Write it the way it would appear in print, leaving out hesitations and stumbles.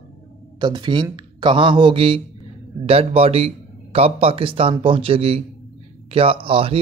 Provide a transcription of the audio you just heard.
तदफीन कहाँ होगी? Dead body कब पाकिस्तान पहुँचेगी? क्या आखिरी।